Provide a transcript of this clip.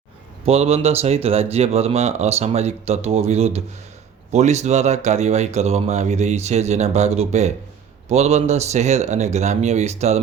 પોરબંદર સહિત રાજ્યભરમાં અસામાજિક તત્વો વિરુદ્ધ પોલીસ દ્વારા કાર્યવાહી કરવામાં આવી રહી છે, જેના ભાગરૂપે પોરબંદર શહેર અને ગ્રામ્ય વિસ્તારમાં.